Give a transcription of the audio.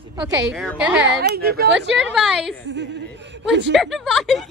Okay, go ahead. What's your advice? What's your advice?